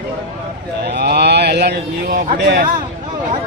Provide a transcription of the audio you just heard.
ಎಲ್ಲ ನೀವು ಬಿಡಿ.